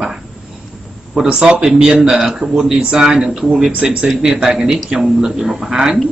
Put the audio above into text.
បាទ Photoshop វាមានក្បួន design និង tool វាផ្សេងផ្សេងគ្នាតែគេនេះខ្ញុំលើកយកមកបង្ហាញ។